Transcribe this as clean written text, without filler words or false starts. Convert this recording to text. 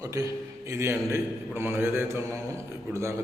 Okay, ఇది అండి. ఇప్పుడు మనం ఏదైతే ఉన్నామో ఇప్పుడు దాకా.